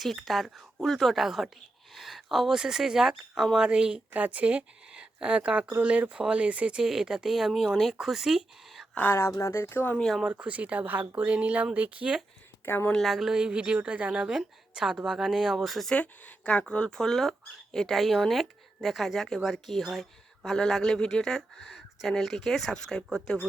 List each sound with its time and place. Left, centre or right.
0.3 s speech: centre
3.7 s speech: centre
4.1 s speech: right
6.8 s speech: centre
9.0 s speech: left
10.0 s speech: centre
10.3 s speech: right
12.6 s speech: left
13.0 s speech: centre
13.4 s speech: right; by 15.9 s centre
15.9 s speech: left
16.9 s speech: centre